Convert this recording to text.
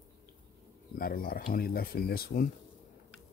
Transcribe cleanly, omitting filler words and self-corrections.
Not a lot of honey left in this one.